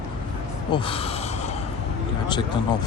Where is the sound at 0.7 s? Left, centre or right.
Centre.